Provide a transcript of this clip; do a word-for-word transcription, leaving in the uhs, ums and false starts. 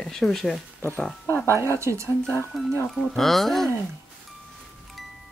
是不是，宝宝？爸爸要去参加换尿布大赛。